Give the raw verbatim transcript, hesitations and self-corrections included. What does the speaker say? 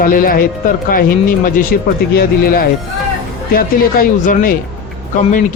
झालेल्या आहेत, तर काहींनी मजेशीर प्रतिक्रिया दिलेल्या आहेत. त्यातील एका युजरने कमेंट.